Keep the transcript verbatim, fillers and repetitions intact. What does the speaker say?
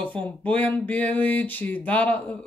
Von Bojan Bjelić i Dara,